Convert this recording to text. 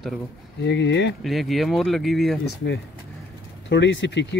को। एक ये मोहर लगी हुई है इसमें, थोड़ी सी फीकी।